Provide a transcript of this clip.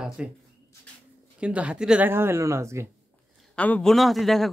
হাতি, কিন্তু হাতিটা দেখা হলো না আজকে। আমার বোনো হাতি দেখা।